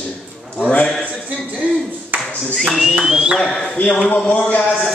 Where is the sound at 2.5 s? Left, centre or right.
Centre.